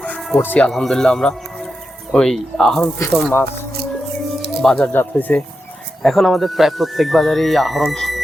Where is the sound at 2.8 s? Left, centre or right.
Left.